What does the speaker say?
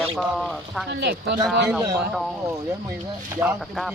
แล้วก็ช่างเสร็จตะกร้าเราก็ต้องเอาตะกร้า